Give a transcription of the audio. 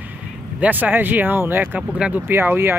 Dessa região, né? Campo Grande do Piauí.